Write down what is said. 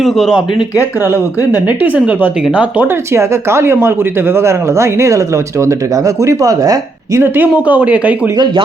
வரும் அப்படின்னு கேட்குற அளவுக்கு இந்த நெட்டிசன்கள் பார்த்தீங்கன்னா தொடர்ச்சியாக காளியம்மாள் குறித்த விவகாரங்களை தான் இணையதளத்தில் வச்சுட்டு வந்துட்டு இருக்காங்க. குறிப்பாக இந்த திமுகவுடைய கைக்கூலிகள்.